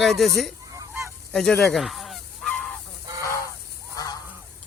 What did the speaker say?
দেখাইতেছি, এই যে দেখেন।